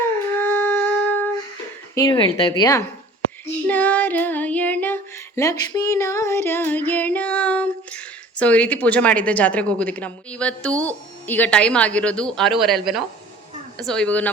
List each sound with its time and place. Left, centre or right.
0.3 s a sound: centre
2.0 s speech: centre
3.7 s music: centre